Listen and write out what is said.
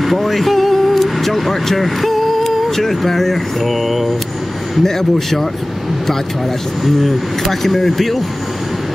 Boy, Junk Archer, Tuner's Barrier, Metabo Shark, bad card actually. Quackmare Beetle.